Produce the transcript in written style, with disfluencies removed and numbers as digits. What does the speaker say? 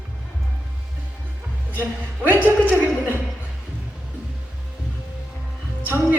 자, 왼쪽 그쪽입니다. 정면.